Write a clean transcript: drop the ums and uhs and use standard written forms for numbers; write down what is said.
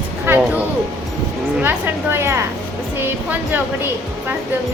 ખાધું, વાસણ ધોયા, પછી ફોન જો ઘડી 5-10.